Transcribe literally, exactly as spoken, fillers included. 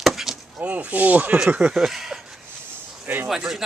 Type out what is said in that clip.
Oh, shit. Hey, Why did you not?